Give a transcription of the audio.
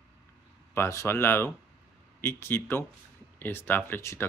Paso al lado y quito esta flechita.